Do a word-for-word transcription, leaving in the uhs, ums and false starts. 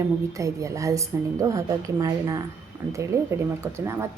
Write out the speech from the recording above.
ಮುಗಿತಾ ಇದೆಯಲ್ಲ ಹಲಸಿನ ಹಣ್ಣಿಂದು, ಹಾಗಾಗಿ ಮಾಡೋಣ ಅಂಥೇಳಿ ರೆಡಿ ಮಾಡ್ಕೊತೀನಿ. ಮತ್ತು.